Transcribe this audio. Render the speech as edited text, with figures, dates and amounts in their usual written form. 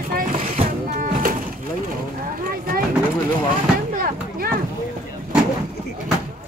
Giây, tầm 2 giây, 3 giây cũng được nhá.